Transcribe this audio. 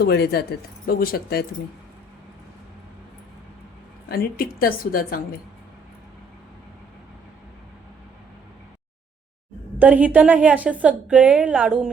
वळले जातात, बघू शकताय तुम्ही, आणि टिकतात सुद्धा चांगले. तर इथं ना हे असे सगळे लाडू.